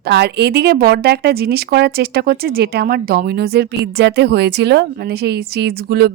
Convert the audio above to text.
আর এইদিকে বড়দা একটা জিনিস করার চেষ্টা করছে, যেটা আমার ডমিনোজের পিৎজাতে হয়েছিল, মানে সেই চিজগুলো।